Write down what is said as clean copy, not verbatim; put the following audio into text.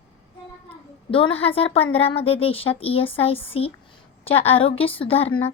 2015मध्ये देशात ESICच्या आरोग्य सुधारणा.